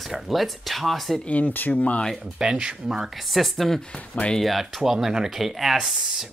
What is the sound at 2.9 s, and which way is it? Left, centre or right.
Speech, centre.